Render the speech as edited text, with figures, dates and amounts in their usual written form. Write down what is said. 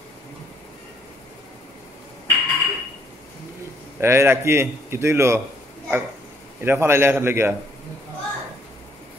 এই রাখি কি তুইলো এটা ফালাইলে লেগিয়া।